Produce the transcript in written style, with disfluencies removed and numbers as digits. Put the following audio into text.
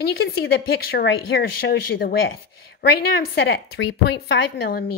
And you can see the picture right here shows you the width. Right now I'm set at 3.5 millimeters.